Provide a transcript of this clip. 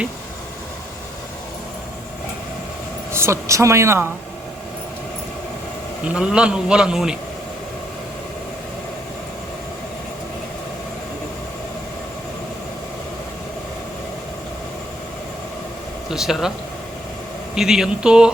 స్వచ్ఛమైన నల్ల నువ్వుల నూనె. చూసారా, ఇది ఎంతో.